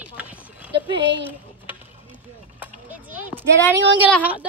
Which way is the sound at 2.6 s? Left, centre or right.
Centre.